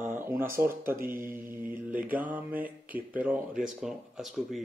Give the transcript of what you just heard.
Una sorta di legame che però riescono a scoprire.